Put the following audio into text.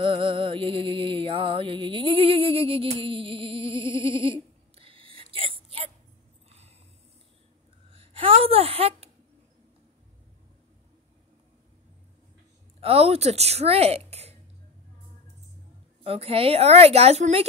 Yeah. Yes, yes. How the heck? Oh, it's a trick. Okay, alright guys, we're making